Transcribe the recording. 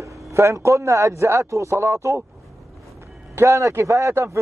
فإن قلنا أجزأته صلاته كان كفاية في.